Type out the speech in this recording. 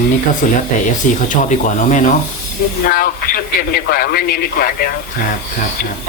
นี่ก็สุดแล้วแต่ FC เขาชอบดีกว่าเนาะแม่เนาะ เอาชุดเต็มดีกว่าไม่นี้ดีกว่าเดี๋ยว ครับครับครับ